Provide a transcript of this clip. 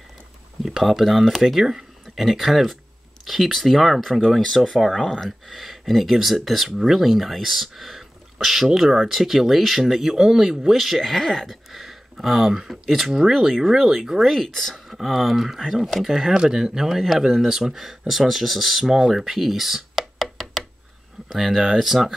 You pop it on the figure, and it kind of keeps the arm from going so far on, and it gives it this really nice shoulder articulation that you only wish it had. It's really, really great. I don't think I have it in... No, I have it in this one. This one's just a smaller piece. And it's not